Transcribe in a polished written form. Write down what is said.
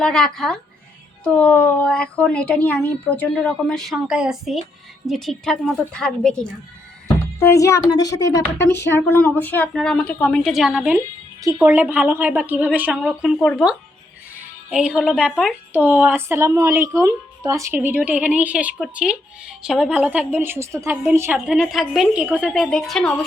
রাখা। তো এখন এটা নিয়ে আমি প্রচণ্ড রকমের শঙ্কায় আছি যে ঠিকঠাক মতো থাকবে কি না। তো এই যে আপনাদের সাথে এই ব্যাপারটা আমি শেয়ার করলাম, অবশ্যই আপনারা আমাকে কমেন্টে জানাবেন কি করলে ভালো হয় বা কিভাবে সংরক্ষণ করব। এই হলো ব্যাপার। তো আসসালামু আলাইকুম। তো আজকের ভিডিওটা এখানেই শেষ করছি। সবাই ভালো থাকবেন, সুস্থ থাকবেন, সাবধানে থাকবেন। কে কোথা থেকে দেখছেন অবশ্যই।